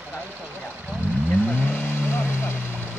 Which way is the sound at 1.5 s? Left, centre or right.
Left.